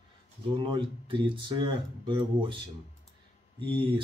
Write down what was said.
до 0,3C B8. И